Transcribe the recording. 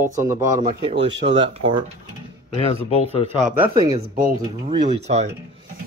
Bolts on the bottom. I can't really show that part. It has the bolts at the top. That thing is bolted really tight.